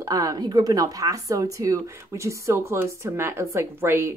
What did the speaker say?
He grew up in El Paso too, which is so close to it's like right.